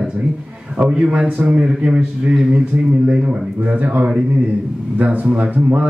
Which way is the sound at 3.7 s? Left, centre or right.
Right.